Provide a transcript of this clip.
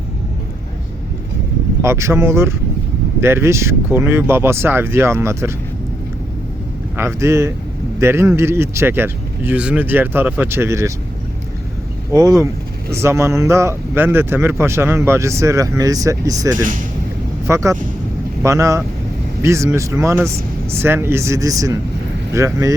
Akşam olur, derviş konuyu babası Evdi'ye anlatır. Evdi derin bir iç çeker, yüzünü diğer tarafa çevirir. Oğlum, zamanında ben de Temür Paşa'nın bacısı Rahme'yi istedim. Fakat bana biz Müslümanız, sen İzidisin. Rahme'yi